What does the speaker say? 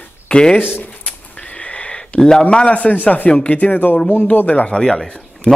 Que es la mala sensación que tiene todo el mundo de las radiales. No.